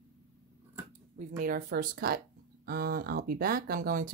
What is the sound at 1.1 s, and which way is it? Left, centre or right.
Speech, right.